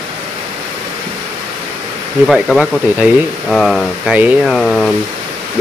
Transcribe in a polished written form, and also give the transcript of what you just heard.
Như vậy các bác có thể thấy cái.